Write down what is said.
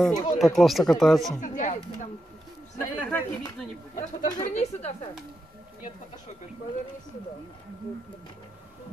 Так классно катается. На фотографии видно не будет. Поверни сюда, Саш. Нет, фотошопер. Поверни сюда.